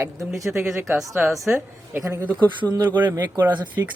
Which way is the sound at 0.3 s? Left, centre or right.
Right.